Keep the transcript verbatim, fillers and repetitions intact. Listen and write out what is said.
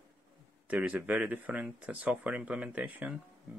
There is a very different software implementation.